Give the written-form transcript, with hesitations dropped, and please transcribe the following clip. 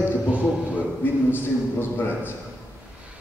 Пахом він з цим розбереться.